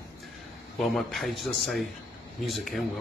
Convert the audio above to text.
Well, my page does say music and